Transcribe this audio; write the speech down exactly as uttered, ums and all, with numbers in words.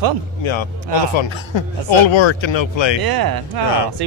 Fun. Yeah, all the fun. All work and no play. Yeah. Wow. Yeah. So.